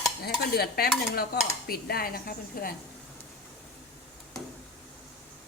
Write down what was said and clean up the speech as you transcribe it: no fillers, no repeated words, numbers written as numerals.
ให้เขาเดือดแป๊บหนึ่งเราก็ปิดได้นะคะเพื่อนๆ